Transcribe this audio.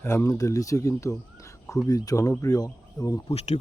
এমনিতে লিচু কিন্তু খুবই জনপ্রিয় এবং পুষ্টিকর।